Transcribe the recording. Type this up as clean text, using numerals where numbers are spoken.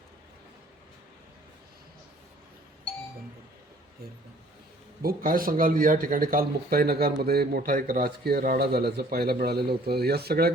भाऊ, काय सांगाल, या ठिकाणी काल मुक्ताईनगरमध्ये मोठा एक राजकीय राडा झाल्याचं पाहायला मिळालेलं होतं. या सगळ्या.